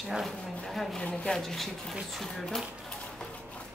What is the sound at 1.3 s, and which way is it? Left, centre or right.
Speech, centre.